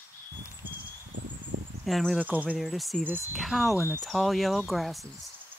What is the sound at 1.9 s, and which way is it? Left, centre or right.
Speech, centre.